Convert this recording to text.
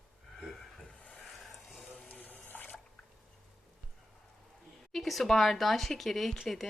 2 su bardağı şekeri ekledim.